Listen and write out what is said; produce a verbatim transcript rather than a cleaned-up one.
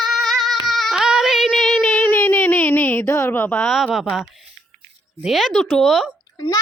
আরে নে নে নে নে নে নে, ধর বাবা, বাবা দে দুটো। না।